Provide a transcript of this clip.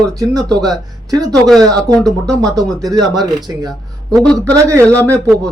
ஒரு சின்ன தொகை அக்கௌண்ட்டு மட்டும் மற்றவங்களுக்கு தெரியாத மாதிரி வச்சுங்க. உங்களுக்கு பிறகு எல்லாமே போகும்.